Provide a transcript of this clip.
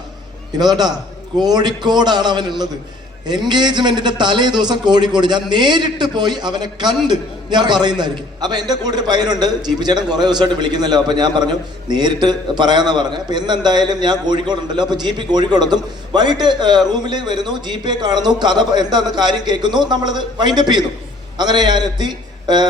വിനോദേട്ടാ, കോഴിക്കോടാണ് അവനുള്ളത്. എൻഗേജ്മെന്റിന്റെ തലേ ദിവസം കോഴിക്കോട് ഞാൻ നേരിട്ട് പോയി അവനെ കണ്ട് ഞാൻ പറയുന്നതായിരിക്കും. അപ്പൊ എന്റെ കൂടെ ഒരു പയ്യനുണ്ട്, GP ചേട്ടൻ കുറെ ദിവസമായിട്ട് വിളിക്കുന്നല്ലോ. അപ്പൊ ഞാൻ പറഞ്ഞു നേരിട്ട് പറയാന്നാ പറഞ്ഞു. അപ്പൊ എന്നെന്തായാലും ഞാൻ കോഴിക്കോടുണ്ടല്ലോ, അപ്പൊ GP കോഴിക്കോടെത്തും. വൈകിട്ട് റൂമിൽ വരുന്നു, GPയെ കാണുന്നു, കഥ എന്താന്ന് കാര്യം കേൾക്കുന്നു, നമ്മളത് വൈൻഡപ്പ് ചെയ്യുന്നു. അങ്ങനെ ഞാൻ എത്തി.